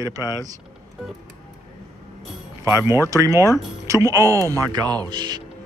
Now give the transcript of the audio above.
Pass. 5 more, 3 more, 2 more. Oh my gosh.